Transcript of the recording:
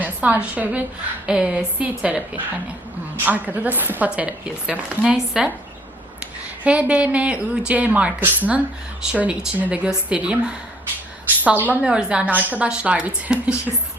Sadece şöyle bir C terapi, hani arkada da spa terapi yazıyor. Neyse. HBMIC markasının şöyle içini de göstereyim. Sallamıyoruz yani arkadaşlar, bitirmişiz.